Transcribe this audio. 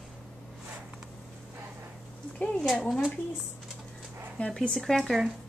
Okay, you got one more piece. You got a piece of cracker.